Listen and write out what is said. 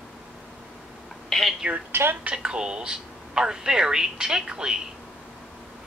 And your tentacles are very tickly.